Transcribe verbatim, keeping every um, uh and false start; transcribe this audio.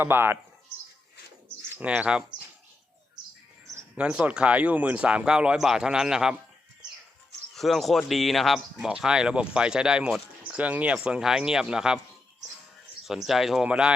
บาท เนี่ยครับ เงินสดขายอยู่ หมื่นสามพันเก้าร้อย บาทเท่านั้นนะครับ เครื่องโคตรดีนะครับ บอกให้ระบบไฟใช้ได้หมด เครื่องเงียบเฟืองท้ายเงียบนะครับ สนใจโทรมาได้